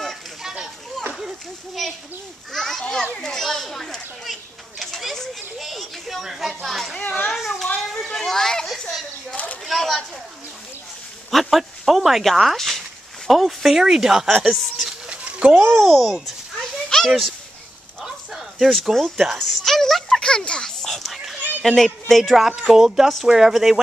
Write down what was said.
Okay. Wait, is this an egg? You can only have five. Man, I don't know why everybody left this end of the yard. You're not allowed to. What? What? Oh my gosh. Oh, fairy dust. Gold. There's gold dust. And leprechaun dust. Oh my God. And they dropped gold dust wherever they went.